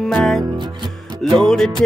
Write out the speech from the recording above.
Mine. Lord, it.